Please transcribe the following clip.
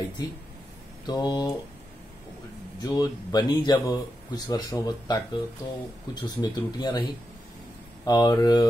थी, तो जो बनी जब कुछ वर्षों तक तो कुछ उसमें त्रुटियां रही और।